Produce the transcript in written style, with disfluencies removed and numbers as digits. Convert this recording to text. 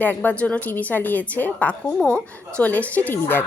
দেখবার জন্য টিভি চালিয়েছে, পাকুমও চলে এসছে টিভি।